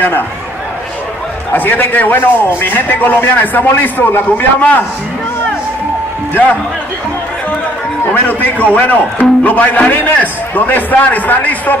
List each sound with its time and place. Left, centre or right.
1.5 s a man's voice: left
8.0 s a man's voice: left